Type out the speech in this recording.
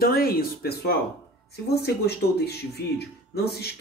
Então é isso, pessoal. Se você gostou deste vídeo, não se esqueça.